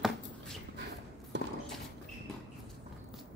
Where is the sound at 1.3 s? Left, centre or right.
Right.